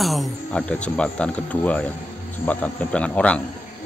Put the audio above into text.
Ada jembatan kedua ya, jembatan penyeberangan orang.